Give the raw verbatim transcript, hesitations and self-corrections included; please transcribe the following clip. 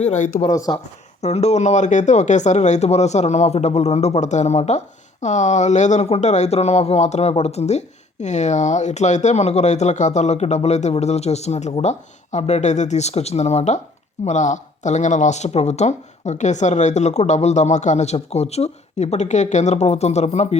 రైతు భరోసా రెండు ఉన్న వారికి అయితే ఒకేసారి రైతు భరోసా, రుణమాఫీ డబ్బులు రెండు పడతాయన్నమాట. లేదనుకుంటే రైతు రుణమాఫీ మాత్రమే పడుతుంది. ఇట్లా అయితే మనకు రైతుల ఖాతాల్లోకి డబ్బులు అయితే విడుదల చేస్తున్నట్లు కూడా అప్డేట్ అయితే తీసుకొచ్చిందనమాట మన తెలంగాణ రాష్ట్ర ప్రభుత్వం. ఒకేసారి రైతులకు డబుల్ ధమాకా అనే చెప్పుకోవచ్చు. ఇప్పటికే కేంద్ర ప్రభుత్వం తరపున.